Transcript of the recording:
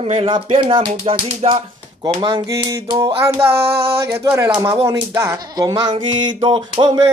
La pierna, muchachita, con manguito, anda, que tú eres la más bonita, con manguito, hombre.